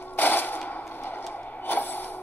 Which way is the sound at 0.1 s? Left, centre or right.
Left.